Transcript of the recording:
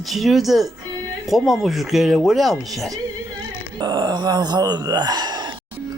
Çiğ de komamış kere görüyor musun sen? Ah, kalkalım be.